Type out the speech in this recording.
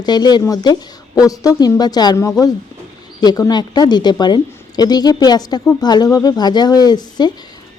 চাইলে এর মধ্যে পোস্ত কিংবা চারমগজ যে কোনো একটা দিতে পারেন। এদিকে পেঁয়াজটা খুব ভালোভাবে ভাজা হয়ে এসছে।